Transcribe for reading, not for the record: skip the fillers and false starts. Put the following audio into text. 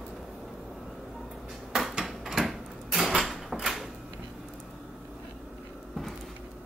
(no speech)